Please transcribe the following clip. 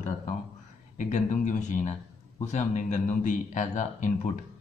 बताता हूँ। एक गंदम की मशीन है, उसे हमने गंदम दी as a input.